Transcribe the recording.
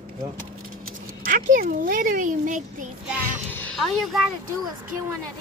Yeah. I can literally make these, Dad. All you gotta do is get one of